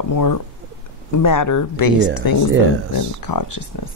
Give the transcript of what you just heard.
More matter-based things than consciousness.